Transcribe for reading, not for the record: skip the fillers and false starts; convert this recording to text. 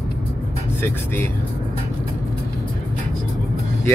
60.